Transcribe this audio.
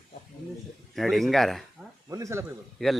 ನೋಡಿ ಹಿಂಗಾರ. ಇದೆಲ್ಲ.